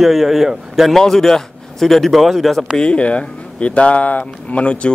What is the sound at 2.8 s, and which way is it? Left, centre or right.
Speech, left.